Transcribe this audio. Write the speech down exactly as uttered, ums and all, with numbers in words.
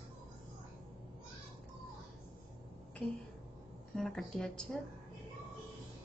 Okay, நல்லா கட்டியாச்சு.